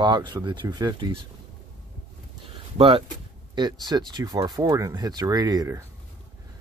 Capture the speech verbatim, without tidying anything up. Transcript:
Box for the two fifties, but it sits too far forward and it hits the radiator.